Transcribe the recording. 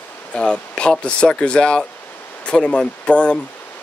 Pop the suckers out, put them on, burn them.